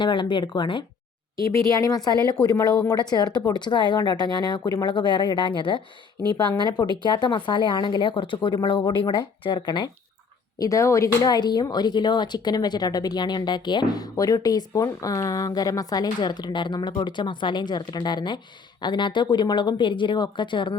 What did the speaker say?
വിളമ്പിയെടുക്കുവാണേ. ഈ ബിരിയാണി മസാലയിൽ കുരുമുളകും കൂടെ ചേർത്ത് പൊടിച്ചതായതുകൊണ്ട് കേട്ടോ ഞാൻ കുരുമുളക് വേറെ ഇടാഞ്ഞത്. ഇനിയിപ്പോൾ അങ്ങനെ പൊടിക്കാത്ത മസാലയാണെങ്കിൽ കുറച്ച് കുരുമുളക് പൊടിയും കൂടെ ചേർക്കണേ. ഇത് 1 കിലോ അരിയും 1 കിലോ ചിക്കനും വെച്ചിട്ടാട്ടോ ബിരിയാണി ഉണ്ടാക്കിയത്. 1 ടീസ്പൂൺ ഗരം മസാലയും ചേർത്തിട്ടുണ്ടായിരുന്നു. നമ്മൾ പൊടിച്ച മസാലയും ചേർത്തിട്ടുണ്ടായിരുന്നേ. അതിനകത്ത് കുരുമുളകും പെരുംജീരകവും ഒക്കെ ചേർന്ന്.